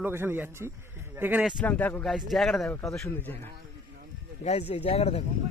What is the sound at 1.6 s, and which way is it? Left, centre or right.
Speech, left.